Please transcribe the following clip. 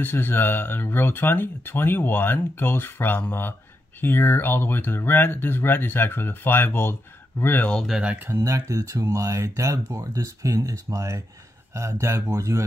This is row 20. 21 goes from here all the way to the red. This red is actually the 5-volt rail that I connected to my devboard. This pin is my devboard